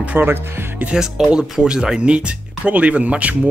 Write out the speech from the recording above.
Product. It has all the pores that I need, probably even much more.